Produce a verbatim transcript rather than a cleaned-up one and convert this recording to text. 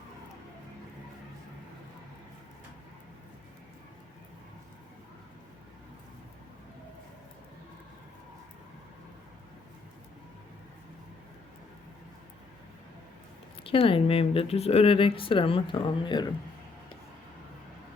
Kenar ilmeğimi de düz örerek sıramı tamamlıyorum.